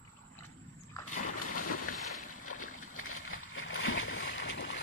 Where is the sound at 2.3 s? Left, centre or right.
Left.